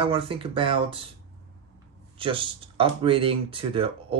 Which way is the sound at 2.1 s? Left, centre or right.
Centre.